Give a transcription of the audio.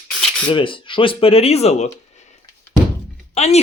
Дивись, щось перерізало, а ні.